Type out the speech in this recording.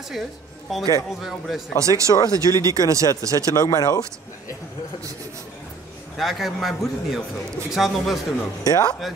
Serieus? Paul en ik gaan allebei over deze. Als ik zorg dat jullie die kunnen zetten, zet je dan ook mijn hoofd? Nee. Ja, kijk, bij mij boeit het niet heel veel. Ik zou het nog wel eens doen ook. Ja? Ja.